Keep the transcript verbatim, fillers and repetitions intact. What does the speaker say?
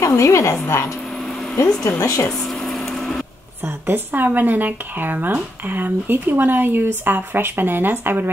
Can leave it as that. This is delicious. So this is our banana caramel. Um, if you wanna use uh, fresh bananas, I would